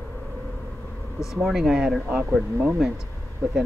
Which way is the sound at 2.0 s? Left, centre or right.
Right.